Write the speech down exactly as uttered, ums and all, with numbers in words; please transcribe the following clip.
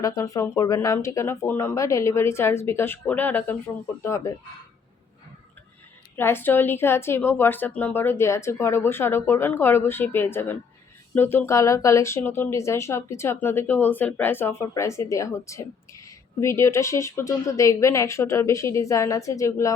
Order confirm করবেন। নাম, ঠিকানা, phone number, delivery charge বিকাশ করে অর্ডার কনফার্ম করতে হবে। প্রাইসটাও লেখা আছে এবং হোয়াটসঅ্যাপ নাম্বারও দেওয়া আছে। ঘরে বসে অর্ডার করবেন, ঘরে বসেই পেয়ে যাবেন। নতুন কালার কালেকশন, নতুন ডিজাইন সব কিছু আপনাদেরকে wholesale price, offer প্রাইসে দেওয়া হচ্ছে। ভিডিওটা শেষ পর্যন্ত দেখবেন। একশোটার বেশি ডিজাইন আছে যেগুলো।